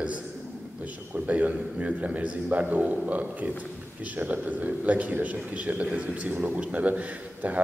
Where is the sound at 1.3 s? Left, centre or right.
Right.